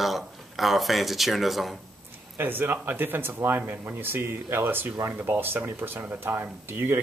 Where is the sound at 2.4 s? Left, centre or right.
Right.